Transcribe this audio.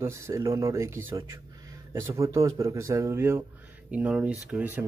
Entonces el Honor X8. Esto fue todo, espero que les haya gustado el video y no olviden suscribirse.